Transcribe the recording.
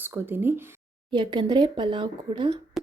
ಯಾಕಂದರೆ ಪಲಾವ್ ಕೂಡ.